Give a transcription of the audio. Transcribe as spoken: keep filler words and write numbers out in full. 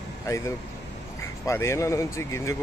ఐదు పదేళ్ళ నుంచి గింజు.